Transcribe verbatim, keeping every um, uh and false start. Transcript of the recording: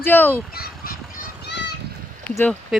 જો જો.